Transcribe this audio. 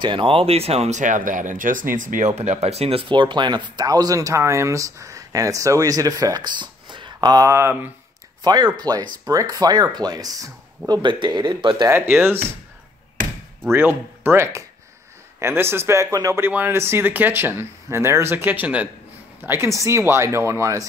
In. All these homes have that and just needs to be opened up. I've seen this floor plan 1,000 times and it's so easy to fix. Fireplace, brick fireplace. A little bit dated, but that is real brick. And this is back when nobody wanted to see the kitchen. And there's a kitchen that I can see why no one wanted to